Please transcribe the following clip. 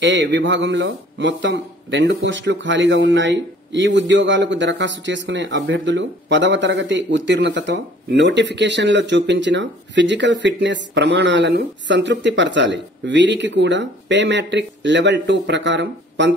ఏ విభాగంలో మొత్తం 2 పోస్టులు ఖాళీగా ఉన్నాయి. ఈ ఉద్యోగాలకు దరఖాస్తు చేసుకునే అభ్యర్థులు 10వ తరగతి ఉత్తీర్ణతతో నోటిఫికేషన్లో చూపించిన ఫిజికల్ ఫిట్నెస్ ప్రమాణాలను సంతృప్తిపరచాలి. వీరికి కూడా pay matric level 2 ప్రకారం.